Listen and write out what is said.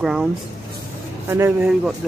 Grounds. And over here we got the